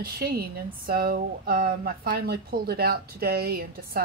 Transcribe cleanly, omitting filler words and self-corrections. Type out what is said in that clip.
Machine, and so I finally pulled it out today and decided.